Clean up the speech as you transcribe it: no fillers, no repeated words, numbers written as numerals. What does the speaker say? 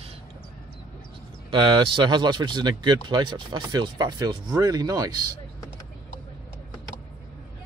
So hazard light switch is in a good place. That feels really nice.